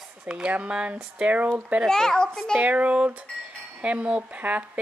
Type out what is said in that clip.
Se llaman Sterile, espérate, Sterile Homeopathic.